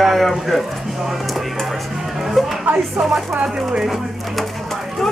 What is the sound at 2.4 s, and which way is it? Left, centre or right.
Music, centre.